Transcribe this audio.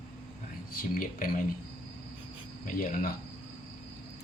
ชิมเยอะไปไหมนี่ ไม่เยอะแล้วเนาะ